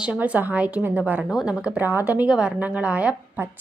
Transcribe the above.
കോശങ്ങൾ സഹായിക്കുമെന്ന് പറഞ്ഞു. നമുക്ക് പ്രാഥമിക വർണ്ണങ്ങളായ പച്ച.